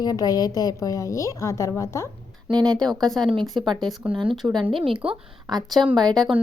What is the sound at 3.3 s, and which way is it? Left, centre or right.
Speech, right.